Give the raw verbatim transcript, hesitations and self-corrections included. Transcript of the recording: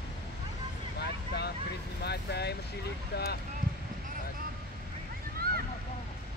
Внимайте там, Крис, внимайте, имаш и ликта.